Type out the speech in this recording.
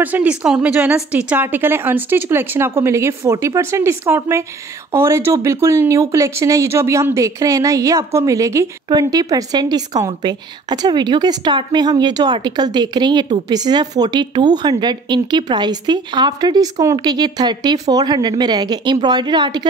Percent discount में जो है ना स्टिच आर्टिकल है, अनस्टिच कलेक्शन आपको मिलेगी 40% डिस्काउंट में। और जो बिल्कुल न्यू कलेक्शन है, ये जो अभी हम देख रहे हैं ना, ये आपको मिलेगी 20% डिस्काउंट पे। अच्छा, वीडियो के स्टार्ट में हम ये जो आर्टिकल देख रहे हैं ये 2 पीसेज हैं, 4200 इनकी प्राइस थी। आफ्टर डिस्काउंट के ये 3400 में रह गए। Embroidered article.